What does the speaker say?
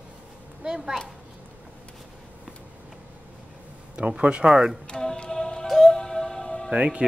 Bye. Don't push hard. Thank you.